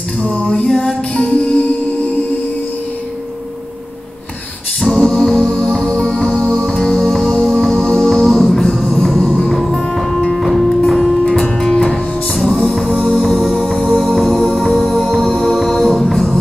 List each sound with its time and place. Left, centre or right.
0.2 s music: left
0.7 s music: centre
4.7 s music: centre
11.2 s music: centre
12.6 s music: centre